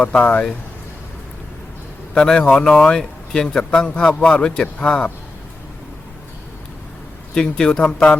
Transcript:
ตาย แต่ในหอน้อยเพียงจัดตั้งภาพวาดไว้7ภาพ จิงจิวทำตาม